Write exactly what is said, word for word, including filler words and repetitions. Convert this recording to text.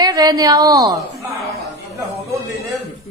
Re nia o.